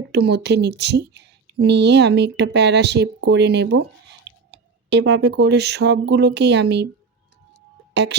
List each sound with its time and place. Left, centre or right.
0.1 s speech: right
8.0 s speech: right